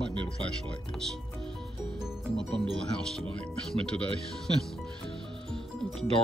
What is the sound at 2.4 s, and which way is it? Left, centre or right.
Speech, centre.